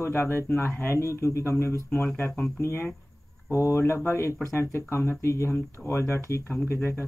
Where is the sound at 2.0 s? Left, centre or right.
Left.